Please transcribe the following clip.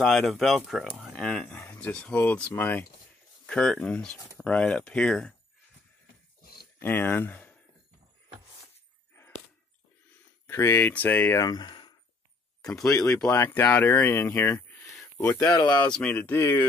Side of Velcro, and it just holds my curtains right up here and creates a completely blacked out area in here. What that allows me to do